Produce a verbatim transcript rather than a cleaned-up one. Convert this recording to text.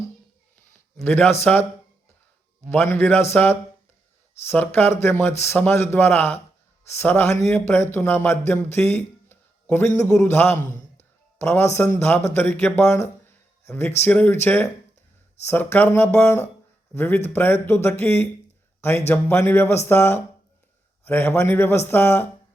વિરાસત, વન વિરાસત, સરકાર તેમજ સમાજ દ્વારા સરાહનીય પ્રયત્નોના માધ્યમથી ગોવિંદ ગુરુધામ પ્રવાસન ધામ તરીકે પણ વિકસી રહ્યું છે. સરકારના પણ વિવિધ પ્રયત્નો થકી અહીં જમવાની વ્યવસ્થા, રહેવાની વ્યવસ્થા.